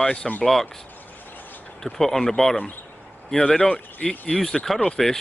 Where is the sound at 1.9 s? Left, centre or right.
Centre.